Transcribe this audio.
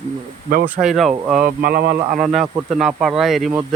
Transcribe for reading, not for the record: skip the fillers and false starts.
ব্যবসায়ীরাও মালামাল আনা নেওয়া করতে না পারায় এরই মধ্যে।